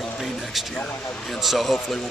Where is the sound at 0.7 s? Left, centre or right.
Centre.